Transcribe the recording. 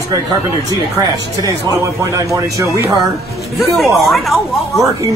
Greg Carpenter, Gina Crash. Today's 101.9 Morning Show. We are, you are working.